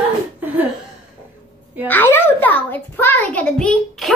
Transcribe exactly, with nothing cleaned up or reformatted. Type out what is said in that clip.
Yeah. I don't know. It's probably gonna be.